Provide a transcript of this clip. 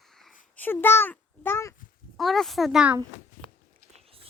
Şu dam, dam, orası dam.